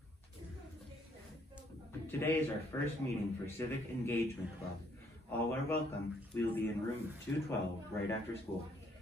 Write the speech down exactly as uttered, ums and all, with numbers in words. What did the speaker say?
Today is our first meeting for Civic Engagement Club. All are welcome. We will be in room two twelve right after school.